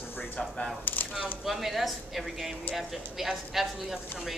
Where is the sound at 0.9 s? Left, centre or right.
Left.